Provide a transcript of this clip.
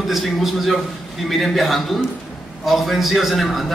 Deswegen muss man sie auch wie Medien behandeln, auch wenn sie aus einem anderen